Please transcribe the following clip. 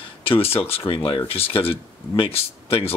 to a silkscreen layer, just because it makes things a